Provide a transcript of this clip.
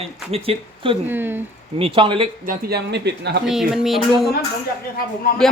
มิดชิดขึ้น อืม มีช่องเล็กๆยังที่ยังไม่ปิดนะครับ นี่มันมีรู ตอนนั้นผมอยากจะทำผมนอน เดี๋ยว